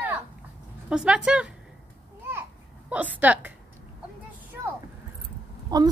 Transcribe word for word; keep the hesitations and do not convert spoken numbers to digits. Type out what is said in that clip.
What's the matter? Yeah. What's stuck? On the shore. On the